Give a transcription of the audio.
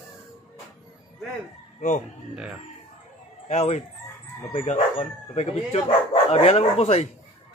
Oh. Hindi. Ah, wait. Napay ka, kon, napay ka picture. Ah, diya lang ubos ay.